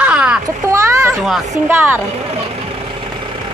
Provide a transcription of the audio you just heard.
Chotunga. Chotunga. Singer.